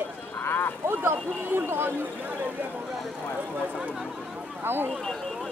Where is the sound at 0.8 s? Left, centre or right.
Right.